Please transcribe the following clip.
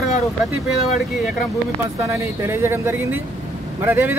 గారు ప్రతి పేదవాడికి ఎకరం భూమి పంచుతానని తెలియజేయడం జరిగింది. మరి అదేవిధంగా.